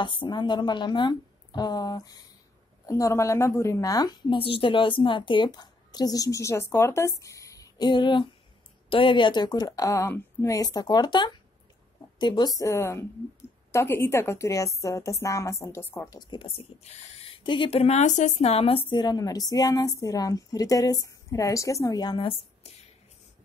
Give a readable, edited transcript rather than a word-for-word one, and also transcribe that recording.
Esame normaliame būrime. Mes išdėliosime taip 36 kortas ir toje vietoje, kur nueis ta korta, tai bus tokią įtaką turės tas namas ant tos kortos, kaip pasakyti. Taigi, pirmiausias namas tai yra numeris 1, tai yra riteris, reiškia naujienas.